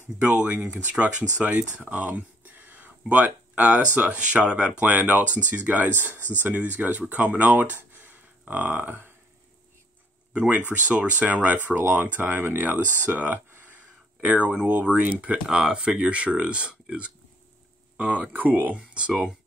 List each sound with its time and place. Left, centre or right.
0.2 s speech: right
7.9 s a sound: right
10.3 s speech: centre
15.4 s speech: centre